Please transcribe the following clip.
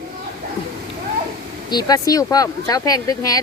จีปลาซิวพร้อมสาวแพงตึกแฮ.